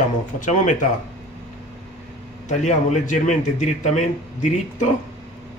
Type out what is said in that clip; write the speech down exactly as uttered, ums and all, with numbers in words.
Facciamo metà, tagliamo leggermente direttamente diritto.